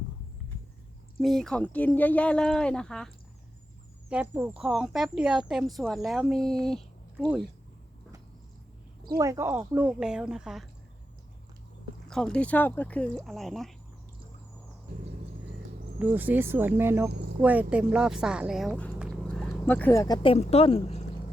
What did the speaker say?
มีของกินเยอะแยะเลยนะคะ แกปลูกของแป๊บเดียวเต็มสวนแล้วมีอุ้ย กล้วยก็ออกลูกแล้วนะคะ ของที่ชอบก็คืออะไรนะ ดูซิสวนแม่นกกล้วยเต็มรอบสระแล้ว มะเขือก็เต็มต้น